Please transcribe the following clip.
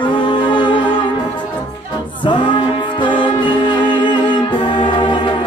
Sanfte Liebe.